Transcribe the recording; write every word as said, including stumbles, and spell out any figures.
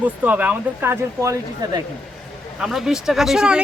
বুঝতে হবে। আমাদের কাজের কোয়ালিটিটা দেখেন, আমরা বিশ টাকা বেশি।